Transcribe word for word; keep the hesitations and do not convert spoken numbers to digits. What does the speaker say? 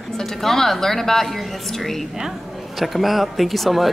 So Tacoma, learn about your history. Yeah. Check them out. Thank you so much.